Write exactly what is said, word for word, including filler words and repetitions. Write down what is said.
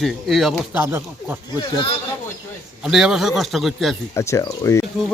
এই অবস্থা আমরা কষ্ট করতে আছি, আমরা এই অবস্থা কষ্ট করতে আছি। আচ্ছা, ওই।